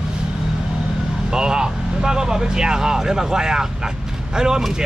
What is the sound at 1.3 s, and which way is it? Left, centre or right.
Speech, centre.